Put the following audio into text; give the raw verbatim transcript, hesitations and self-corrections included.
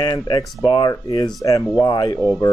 And x bar is M Y over.